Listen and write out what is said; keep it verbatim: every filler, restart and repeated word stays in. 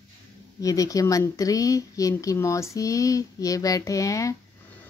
ये देखिए मंत्री, ये इनकी मौसी, ये बैठे हैं।